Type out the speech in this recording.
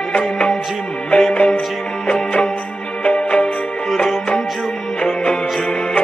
Rim jhim rim jhim, rum jhum rum jhum.